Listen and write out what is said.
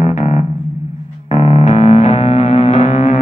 (no speech)